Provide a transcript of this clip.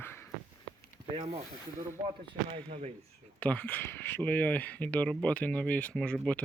Та я мав, чи до роботи, чи навіть на виїзд. Так, шлея і до роботи, і на виїзд може бути.